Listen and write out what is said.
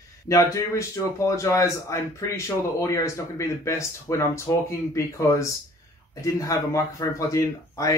Now, I do wish to apologize. I'm pretty sure the audio is not going to be the best when I'm talking because I didn't have a microphone plugged in.